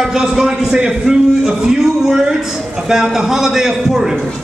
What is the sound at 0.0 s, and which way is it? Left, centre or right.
A man's voice, centre.